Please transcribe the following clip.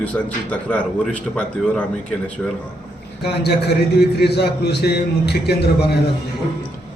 पोलिसांची तक्रार वरिष्ठ पातळीवर आम्ही केल्याशिवाय राहणार नाही. गांजा खरेदी विक्रीचं अकलूज हे मुख्य केंद्र बनायला लागले.